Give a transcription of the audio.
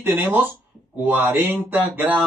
Tenemos 40 gramos.